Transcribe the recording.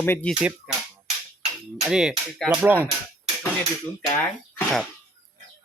เมตร20 ครับ อันนี้ คือการ รับรอง เขาเรียนที่ศูนย์กลาง ครับ